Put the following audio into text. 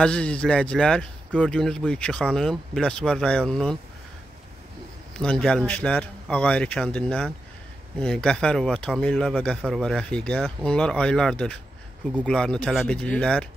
Əziz izləyicilər, gördüyünüz bu iki xanım Biləsuvar rayonundan gəlmişlər, Ağayrı kəndindən. Qəfərova Tamilla və Qəfərova Rəfiqə. Onlar aylardır hüquqlarını tələb edirlər.